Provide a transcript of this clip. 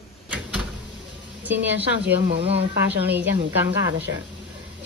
今天上学，萌萌发生了一件很尴尬的事儿。